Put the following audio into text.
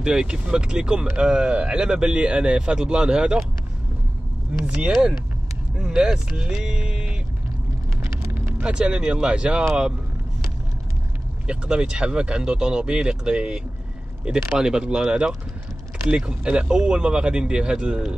الدراري كيف ما قلت لكم، على ما بان لي أنا في هذا ال plan هذا مزيان الناس اللي مثلا يلاه جا يقدر يتحرك، عنده طوموبيل يقدر يديباني بهذا ال plan هذا. قلت لكم أنا أول مرة غادي ندير هذا.